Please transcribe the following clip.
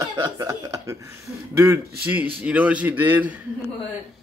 Dude, you know what she did? What?